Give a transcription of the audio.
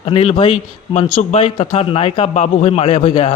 અનિલભાઈ મનસુખભાઈ તથા નાયકા બાબુભાઈ માળિયાભાઈ ગયા.